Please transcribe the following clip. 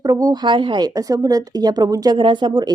प्रभू हाय हाय असं म्हणत या प्रभूंच्या घरासमोर.